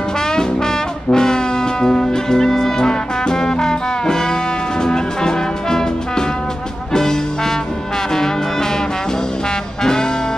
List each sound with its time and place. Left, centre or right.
1.1 s brass instrument: left
4.8 s music: left
6.9 s trombone: left